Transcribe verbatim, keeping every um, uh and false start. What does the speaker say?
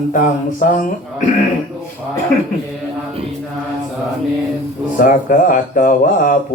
ตังสัง สักขตวา.